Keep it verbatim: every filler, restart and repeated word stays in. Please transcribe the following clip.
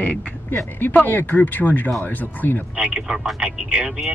Yeah, if you pay a group two hundred dollars, they'll clean up. Thank you for contacting Airbnb.